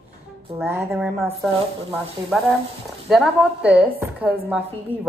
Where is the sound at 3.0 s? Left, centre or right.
Centre.